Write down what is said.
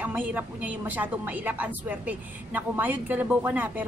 Ang mahirap po niya yung masyadong mailap ang swerte na kumayod kalabaw ka na pero